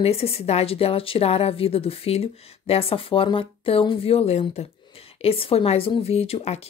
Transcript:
Necessidade dela tirar a vida do filho dessa forma tão violenta. Esse foi mais um vídeo aqui.